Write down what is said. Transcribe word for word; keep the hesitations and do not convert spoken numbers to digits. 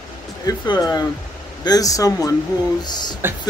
If uh, there's someone who's.